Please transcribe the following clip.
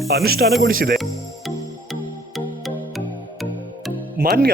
ಅನುಷ್ಠಾನಗೊಳಿಸಿದೆ. ಮಾನ್ಯ.